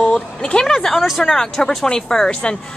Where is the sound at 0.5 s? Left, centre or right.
Centre.